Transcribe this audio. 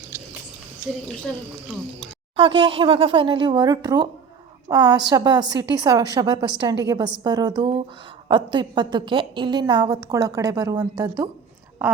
ಸರಿ, ಹುಷಾರು. ಹಾಗೆ ಇವಾಗ ಫೈನಲಿ ಹೊರಟರು. ಸಿಟಿ ಶಬರ್ ಬಸ್ ಸ್ಟ್ಯಾಂಡಿಗೆ ಬಸ್ ಬರೋದು 10:20ಕ್ಕೆ. ಇಲ್ಲಿ ನಾವು ಹತ್ಕೊಳ್ಳೋ ಕಡೆ ಬರುವಂಥದ್ದು.